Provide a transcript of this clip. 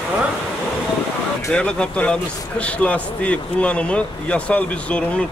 Değerli kaptanlarımız, kış lastiği kullanımı yasal bir zorunluluk.